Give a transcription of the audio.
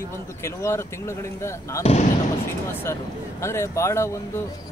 ಈ ಒಂದು ಕೆಲವಾರು ತಿಂಗಳುಗಳಿಂದ ನಾನು ಮತ್ತು ನಮ್ಮ ಶ್ರೀನಿವಾಸ್ ಸರ್ ಅಂದರೆ ಭಾಳ ಒಂದು.